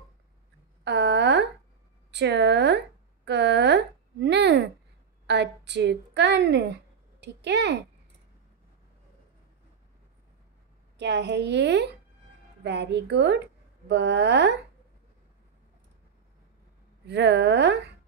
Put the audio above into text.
अ च क न, अचकन। ठीक है, क्या है ये? वेरी गुड, ब र।